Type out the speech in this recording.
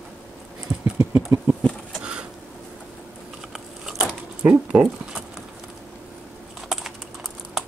Oh, oh.